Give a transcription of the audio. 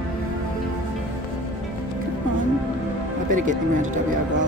Come on. I better get them round to WA.